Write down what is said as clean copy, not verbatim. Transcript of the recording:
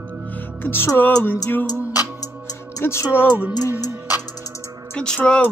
Controlling you, controlling me, controlling.